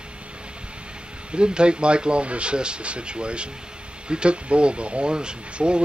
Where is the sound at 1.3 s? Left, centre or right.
Right.